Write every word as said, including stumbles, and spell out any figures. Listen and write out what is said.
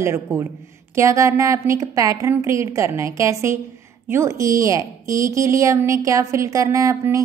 Colour code. क्या करना है, अपने एक पैटर्न क्रिएट करना है। कैसे, जो ए है, ए के लिए हमने क्या फिल करना है, अपने।